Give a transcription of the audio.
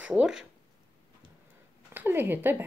Four، خليه يطيب.